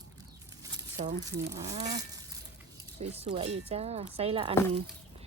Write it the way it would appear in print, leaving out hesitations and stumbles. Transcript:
สองหัว สวยๆอยู่จ้าใส่ละอัน